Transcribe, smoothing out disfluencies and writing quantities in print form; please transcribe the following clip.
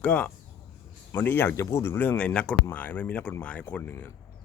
ก็ วันนี้อยากจะพูดถึงเรื่องไอ้นักกฎหมายมันมีนักกฎหมายคนหนึ่งอะ